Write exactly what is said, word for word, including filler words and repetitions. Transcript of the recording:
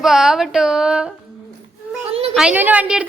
പാവട്ടോ. അതിന് വണ്ടി എടുത്ത്.